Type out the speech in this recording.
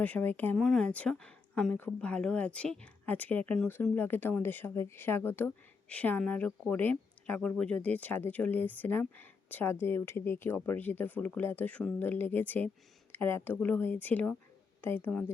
সবাই কেমন আছো? আমি খুব ভালো আছি। আজকের একটা নতুন ব্লগে তোমাদের সবাইকে স্বাগত। স্নান আরও করে ঠাকুর পুজো দিয়ে ছাদে চলে এসেছিলাম। ছাদে উঠে দেখি অপরাজিতা ফুলগুলো এত সুন্দর লেগেছে আর এতগুলো হয়েছিল, তাই তোমাদের।